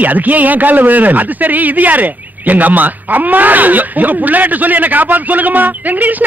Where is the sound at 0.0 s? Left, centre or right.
Right.